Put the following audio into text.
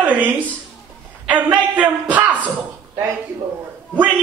And make them possible. Thank you, Lord. When